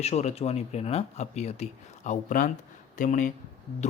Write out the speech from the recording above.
રચવાની પ્રેરણા આપી હતી. આ ઉપરાંત તેમણે.